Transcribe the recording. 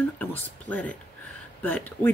and we'll split it. But we